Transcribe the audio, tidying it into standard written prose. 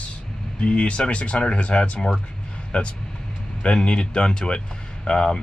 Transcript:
The 7600 has had some work that's been needed done to it.